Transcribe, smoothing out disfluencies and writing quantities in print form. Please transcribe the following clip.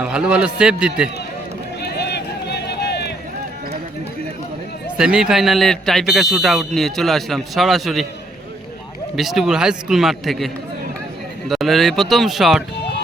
ভালো ভালো সেভ দিতে। সেমিফাইনালের tiebreaker shoot out নিয়ে চলে আসলাম সরাসরি বিষ্ণুপুর হাই স্কুল মাঠ থেকে। দলের এই প্রথম শট।